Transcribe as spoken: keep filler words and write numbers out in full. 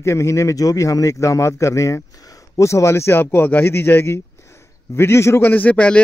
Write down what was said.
के महीने में जो भी हमने इकदाम करने हैं, उस हवाले से आपको आगाही दी जाएगी। वीडियो शुरू करने से पहले।